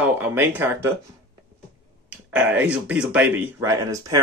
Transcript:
Our main character, he's a baby, right? And his